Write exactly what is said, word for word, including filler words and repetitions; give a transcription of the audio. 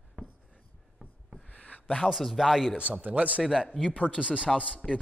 The house is valued at something. Let's say that you purchase this house, it's